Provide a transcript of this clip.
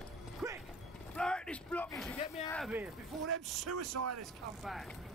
Quick! Blow out this blockage and get me out of here before them suiciders come back.